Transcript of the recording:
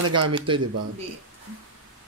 Nagamit to, di ba? Hindi.